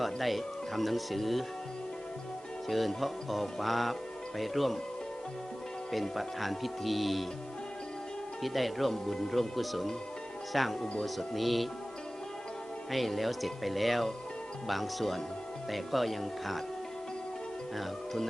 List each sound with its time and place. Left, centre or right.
0.0 s speech: centre
2.6 s speech: centre
5.9 s speech: centre
8.4 s speech: centre
10.8 s speech: left
11.3 s speech: centre
12.9 s speech: centre
17.7 s speech: centre